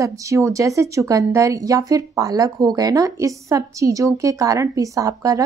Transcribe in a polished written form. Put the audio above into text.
सब्जियों जैसे चुकंदर या फिर पालक हो गए ना, इस सब चीज़ों के कारण पेशाब का रंग।